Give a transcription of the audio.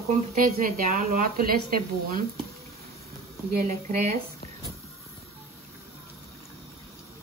Cum puteți vedea, luatul este bun, ele cresc.